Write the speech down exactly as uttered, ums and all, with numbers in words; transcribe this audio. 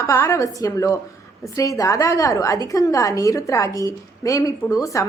పారవశ్యంలో శ్రీ దాదాగారు అధికంగా నీరు త్రాగి, మేమిప్పుడు.